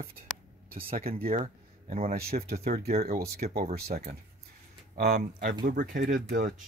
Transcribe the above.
To second gear, and when I shift to third gear, it will skip over second. I've lubricated the